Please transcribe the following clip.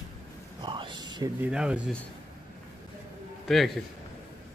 Oh shit, dude, that was just. They actually.